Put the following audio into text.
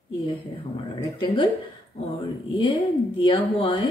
ये है हमारा रेक्टेंगल और ये दिया हुआ है।